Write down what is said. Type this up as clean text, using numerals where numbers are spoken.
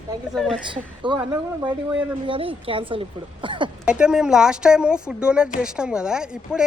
Thank you so much. ఓ అన్న కూడా బయటికి పోయేది ఉంది కానీ క్యాన్సల్ ఇప్పుడు. అయితే మేము last time food donate చేసినాం కదా, ఇప్పుడు.